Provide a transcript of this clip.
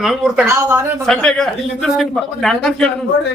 ನಂಗೆ ಊರ್ ತಗ ಸಂಡೆಗೆ ಇಲ್ಲಿ ನಿಂದಿರ್ತೀನಿ, ಒಂದ್ ಎರಡು ಕೇಳ್ರಿ.